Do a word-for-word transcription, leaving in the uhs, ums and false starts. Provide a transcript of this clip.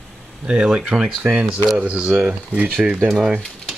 Hey electronics fans, uh, this is a YouTube demo.